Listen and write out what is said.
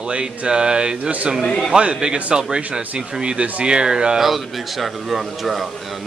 Late, there was some probably the biggest celebration I've seen from you this year. That was a big shock because we were on a drought. You know,